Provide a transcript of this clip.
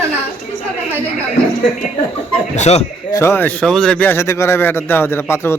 সবুজ রে বিয়ার সাথে করাবে, একটা দেওয়া যেটা পাত্র।